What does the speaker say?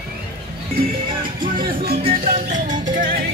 Tú eres lo que tanto busqué.